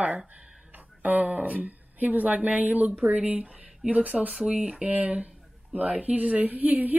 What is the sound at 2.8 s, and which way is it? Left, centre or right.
A woman's voice, right.